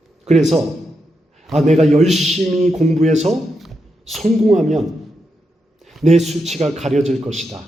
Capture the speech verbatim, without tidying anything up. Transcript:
그래서 아, 내가 열심히 공부해서 성공하면 내 수치가 가려질 것이다.